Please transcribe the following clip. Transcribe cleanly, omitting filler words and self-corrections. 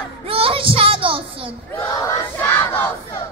Ruhu şad olsun. Ruhu şad olsun.